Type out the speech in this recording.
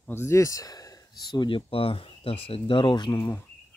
Вот здесь, судя по, так сказать, дорожному